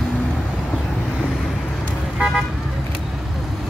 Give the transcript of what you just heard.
(no speech)